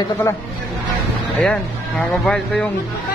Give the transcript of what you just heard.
Ito pala. Ayan, mga kababayan, ito yung